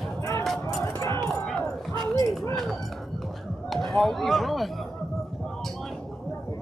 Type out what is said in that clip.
Ali, run.